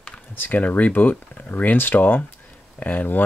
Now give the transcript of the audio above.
It's going to reboot, reinstall, and